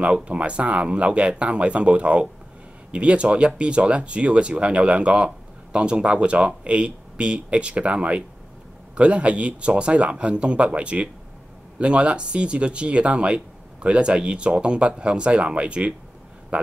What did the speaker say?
樓同埋35樓嘅單位分佈圖。而呢一座1B 座咧，主要嘅朝向有兩個，當中包括咗 A、B、H 嘅單位，佢咧係以坐西南向東北為主。另外啦，C 至到 G 嘅單位，佢咧就係以坐東北向西南為主。嗱。